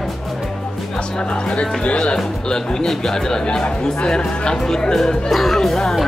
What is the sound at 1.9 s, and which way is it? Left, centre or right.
Speech, centre.